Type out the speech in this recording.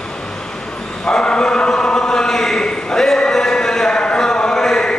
1949ರಲ್ಲಿ ಅದೇ ಪ್ರದೇಶದಲ್ಲಿ ಆ ಕಟ್ಟಡದ ಒಳಗಡೆ.